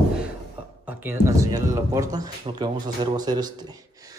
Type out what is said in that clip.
Aquí a enseñarles la puerta. Lo que vamos a hacer va a ser.